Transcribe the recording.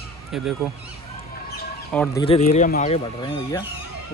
ये देखो, और धीरे धीरे हम आगे बढ़ रहे हैं भैया।